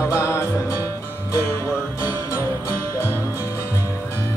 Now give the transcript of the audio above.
Life and their work is never done.